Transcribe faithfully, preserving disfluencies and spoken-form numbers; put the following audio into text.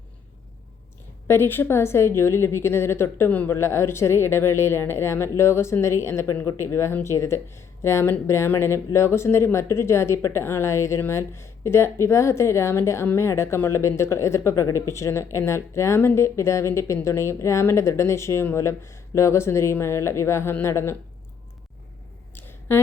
പരീക്ഷ പാസ്സായി ജോലി ലഭിക്കുന്നതിന് തൊട്ടു മുമ്പുള്ള ആ ഒരു ചെറിയ ഇടവേളയിലാണ് രാമൻ ലോകസുന്ദരി എന്ന പെൺകുട്ടിയെ വിവാഹം ചെയ്തത്. രാമൻ ബ്രാഹ്മണനും ലോകസുന്ദരി മറ്റൊരു ജാതിയിൽപ്പെട്ട ആളായതിനാൽ വിവാഹത്തിന് രാമന്റെ അമ്മയടക്കമുള്ള ബന്ധുക്കൾ എതിർപ്പ് പ്രകടിപ്പിച്ചിരുന്നു. എന്നാൽ രാമന്റെ പിതാവിന്റെ പിന്തുണയും രാമന്റെ ദൃഢനിശ്ചയവും മൂലം ലോകസുന്ദരിയുമായുള്ള വിവാഹം നടന്നു.